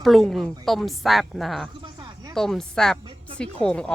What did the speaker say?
ปรุงต้มแซบนะคะ ต้มแซบซี่โครง